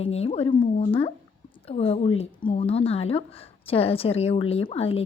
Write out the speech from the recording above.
തേങ്ങയും ഒരു 3 ഉള്ളി, മൂന്നോ നാലോ ചെറിയ ഉള്ളിയും അതിലേക്ക്.